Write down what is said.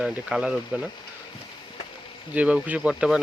Colour উঠবে না, যেভাবে খুশি পড়তে পারেন।